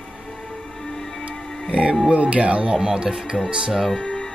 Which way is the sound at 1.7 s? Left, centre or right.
Right.